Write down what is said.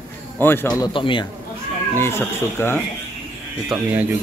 Oh, insya Allah tokmia. Ini shakshuka. Ini tokmia juga.